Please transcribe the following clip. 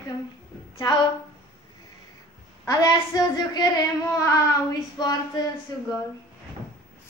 Eccomi. Ciao. Adesso giocheremo a Wii Sport su Gol.